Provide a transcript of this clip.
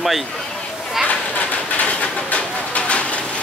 Mì.